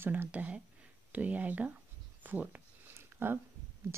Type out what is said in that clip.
सुनाता है, तो ये आएगा 4। अब।